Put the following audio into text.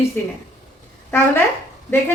দিনে। তাহলে দেখে।